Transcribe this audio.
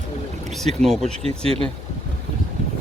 Всі кнопочки цілі.